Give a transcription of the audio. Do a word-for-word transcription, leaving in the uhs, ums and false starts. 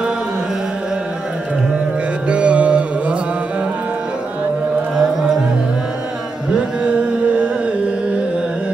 ቅዱስ።